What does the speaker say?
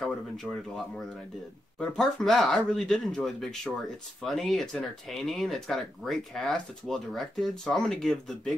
I would have enjoyed it a lot more than I did. But apart from that, I really did enjoy The Big Short. It's funny, it's entertaining, it's got a great cast, it's well directed, so I'm going to give The Big